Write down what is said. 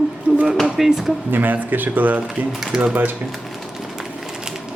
Лаписько. Німецькі шоколадки, ціла пачка.